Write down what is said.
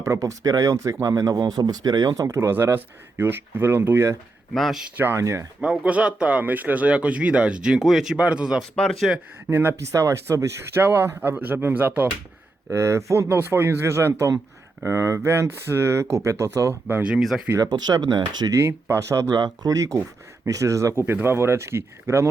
A propos wspierających, mamy nową osobę wspierającą, która zaraz już wyląduje na ścianie. Małgorzata, myślę, że jakoś widać. Dziękuję Ci bardzo za wsparcie. Nie napisałaś, co byś chciała, żebym za to fundnął swoim zwierzętom. Więc kupię to, co będzie mi za chwilę potrzebne, czyli pasza dla królików. Myślę, że zakupię dwa woreczki.